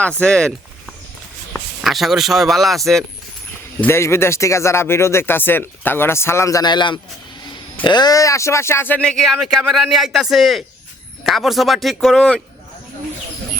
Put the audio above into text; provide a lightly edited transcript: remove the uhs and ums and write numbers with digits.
আছেন? আশা করি সবাই ভালো আছেন। দেশ বিদেশ থেকে যারা ভিডিও দেখতাছেন তাকে সালাম জানাইলাম। এই আশেপাশে আছেন নাকি? আমি ক্যামেরা নিয়ে আইতাছি, কাপড় চোপড় ঠিক করুন।